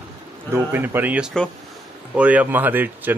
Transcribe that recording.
दो पिन पड़ेंगे इसको। और ये अब महादेव।